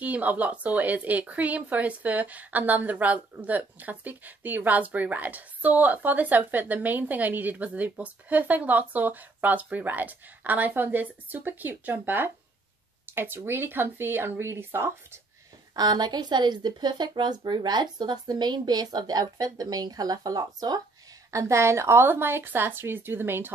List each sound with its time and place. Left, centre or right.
0.0 s a woman's voice: right
15.7 s speech: right
21.3 s a woman's voice: right